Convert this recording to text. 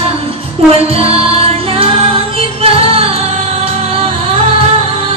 Wala nang iba.